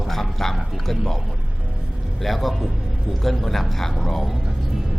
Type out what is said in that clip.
ทำตาม Google บอกหมด แล้วก็ Google ก็นำทางเรา